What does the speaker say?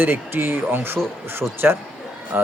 একটি অংশ সোচ্চার।